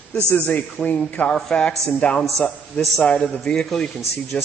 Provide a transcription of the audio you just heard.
This is a clean Carfax, and down this side of the vehicle you can see just